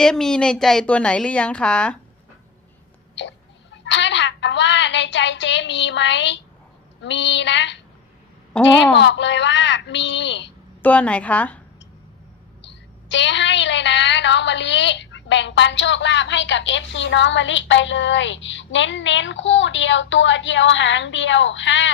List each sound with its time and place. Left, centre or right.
0.0 s a woman's voice: centre
3.2 s a sound: left
7.0 s a woman's voice: left
10.8 s a woman's voice: centre
12.6 s a woman's voice: left